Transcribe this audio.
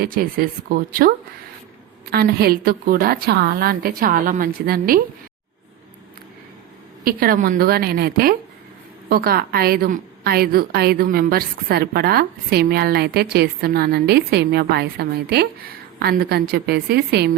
చేసేసుకోవచ్చు. And health కూడా చాలా అంటే చాలా మంచిదండి. ఇక్కడ ముందుగా నేనైతే ఒక ఐదు మెంబర్స్కి సరిపడా సేమియాలను అయితే చేస్తున్నానండి. సేమియా పాయసం అయితే అందుకని చెప్పేసి సేమియా.